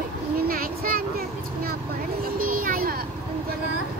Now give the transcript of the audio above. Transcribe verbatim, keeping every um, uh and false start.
Ini naik selanjutnya di air.